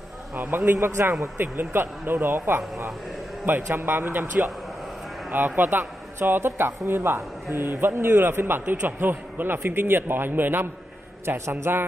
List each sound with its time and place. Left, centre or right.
0.4 s a man's voice: right
7.5 s a man's voice: right
11.2 s a man's voice: right